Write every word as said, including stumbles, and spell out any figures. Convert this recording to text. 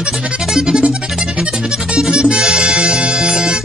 (no speech)